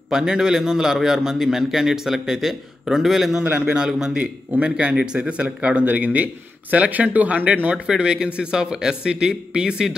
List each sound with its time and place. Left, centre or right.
0.1 s a man's voice: centre; by 7.7 s right
7.7 s a man's voice: centre